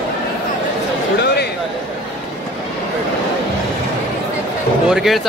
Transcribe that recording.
बोरगेळ.